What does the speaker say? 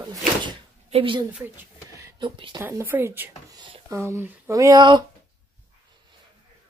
In the fridge. Maybe he's in the fridge. Nope, he's not in the fridge. Romeo.